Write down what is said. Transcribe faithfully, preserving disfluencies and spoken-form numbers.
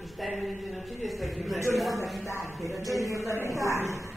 Il termine genocidio è stato Ragioni fondamentali, ragioni fondamentali.